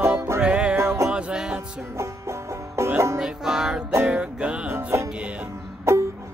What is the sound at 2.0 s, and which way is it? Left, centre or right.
Music, right.